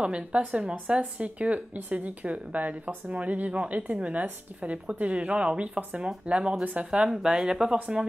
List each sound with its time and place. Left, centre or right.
0.0 s a woman's voice: right